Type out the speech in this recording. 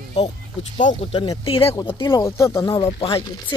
Kuv tsis paub kuv cov niam tij thiab kuv cov tij laug tuaj tom no los puas hais kwv txhiaj.